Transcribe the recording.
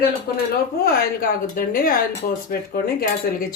కలుపుకునే లోపు oil కాగుద్దండి. Oil పోసి పెట్టుకొని గ్యాస్ వెలిగించు.